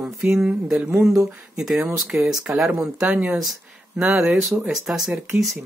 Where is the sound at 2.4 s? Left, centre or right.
Right.